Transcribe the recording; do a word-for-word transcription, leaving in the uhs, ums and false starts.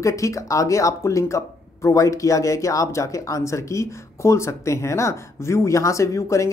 के ठीक आगे आपको लिंक प्रोवाइड किया गया है कि आप जाके आंसर की खोल सकते हैं ना। व्यू यहाँ से व्यू करेंगे।